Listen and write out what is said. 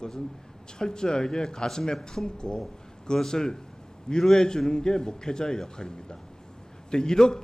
것은 철저하게 가슴에 품고 그것을 위로해 주는 게 목회자의 역할입니다. 근데 이렇게